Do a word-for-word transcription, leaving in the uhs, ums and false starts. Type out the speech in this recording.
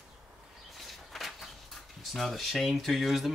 It's not a shame to use them.